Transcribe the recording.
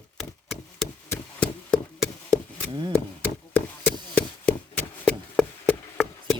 สี